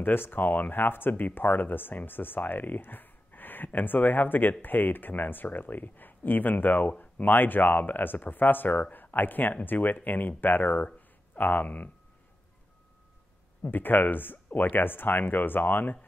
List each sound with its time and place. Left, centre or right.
0.0 s speech: left
11.0 s a sound: left
13.6 s speech: left